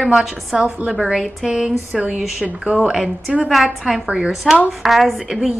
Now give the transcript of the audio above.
Much self-liberating, so you should go and do that time for yourself as the